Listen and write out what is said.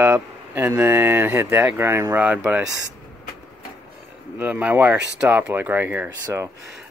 Up and then hit that grounding rod, but my wire stopped like right here. So.